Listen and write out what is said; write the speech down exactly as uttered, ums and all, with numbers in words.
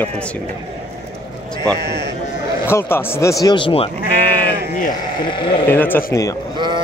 وخمسين درهم تبارك الله. خلطه سداسيه وجموع. كاينه تثنية.